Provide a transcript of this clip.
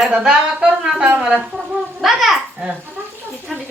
एकदा दावा करू ना आता आम्हाला. बघा. हा.